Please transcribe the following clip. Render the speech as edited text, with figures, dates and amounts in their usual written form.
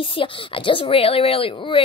I just really, really, really.